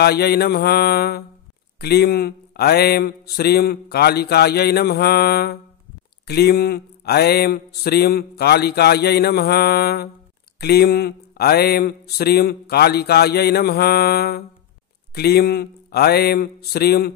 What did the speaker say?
यै नमः। क्लीं ऐं श्रीं कालिकायै नमः। क्लीं ऐं श्रीं कालिकायै नमः। क्लीं ऐं श्रीं कालिकायै नमः। क्लीं ऐं श्रीं।